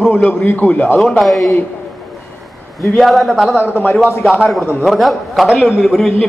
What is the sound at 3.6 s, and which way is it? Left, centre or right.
Speech, left.